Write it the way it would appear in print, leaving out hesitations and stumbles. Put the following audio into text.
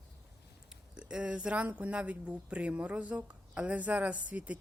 Зранку навіть був приморозок, але зараз світить.